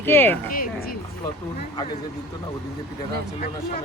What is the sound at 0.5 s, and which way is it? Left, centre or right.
Speech, left.